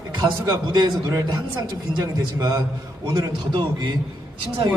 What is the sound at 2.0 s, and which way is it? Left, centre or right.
A man's voice, right.